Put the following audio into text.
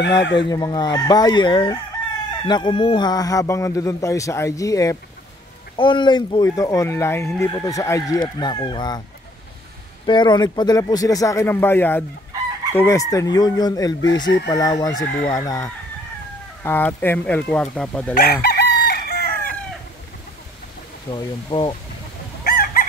Natin yung mga buyer na kumuha habang nandoon tayo sa IGF. Online po ito, online. Hindi po ito sa IGF nakuha. Pero nagpadala po sila sa akin ng bayad to Western Union, LBC, Palawan, Cebuana at ML Kwarta Padala. So yun po.